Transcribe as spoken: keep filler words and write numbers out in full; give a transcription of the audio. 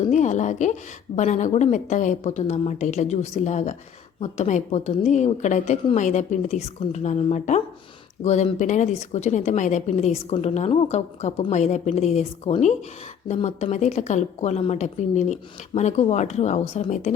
అలాగే బనానా కూడా మెత్తగా అయిపోతుంది అన్నమాట. ఇట్లా జ్యూస్ లాగా మొత్తం అయిపోతుంది. ఇక్కడైతే మైదా పిండి తీసుకుంటున్నాను అనమాట. గోధుమ పిండి అయినా తీసుకోవచ్చు, నేనైతే మైదా పిండి తీసుకుంటున్నాను. ఒక కప్పు మైదా పిండి తీసేసుకొని దాన్ని మొత్తం అయితే ఇట్లా కలుపుకోవాలన్నమాట పిండిని. మనకు వాటర్ అవసరమైతే.